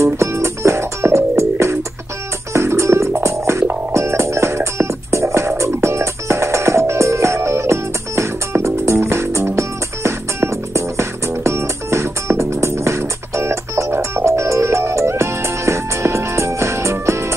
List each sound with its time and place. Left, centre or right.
0.0 s music: right